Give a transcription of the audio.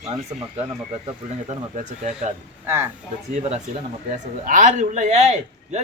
மனுஷ மக்கள் நம்ம பெத்த பிள்ளைங்க தான் நம்ம பேச்ச கேட்காது. இந்த ஜீவராசியில நம்ம பேசுறது ஆறு உள்ள ஏய்.